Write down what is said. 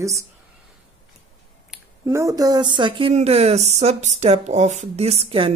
Now the second sub-step of this can